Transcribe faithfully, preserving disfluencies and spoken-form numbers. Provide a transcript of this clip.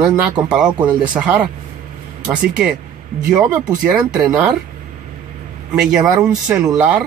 No es nada comparado con el de Sahara. Así que yo me pusiera a entrenar, me llevara un celular.